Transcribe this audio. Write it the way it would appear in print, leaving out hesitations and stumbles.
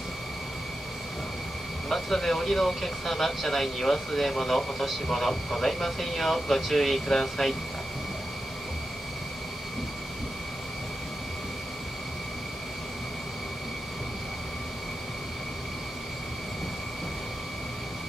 松戸でお降りのお客様、車内に忘れ物、落とし物ございませんようご注意ください。